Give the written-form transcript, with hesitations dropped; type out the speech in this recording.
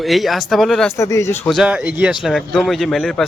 এই আস্তাবলের রাস্তা দিয়ে এই যে সোজা এগিয়ে আসলাম একদম ওই যে মেলের পাশ।